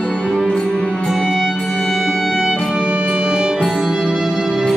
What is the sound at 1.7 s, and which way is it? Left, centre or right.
Music, centre.